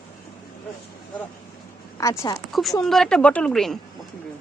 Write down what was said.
আচ্ছা, খুব সুন্দর একটা বটল গ্রিন।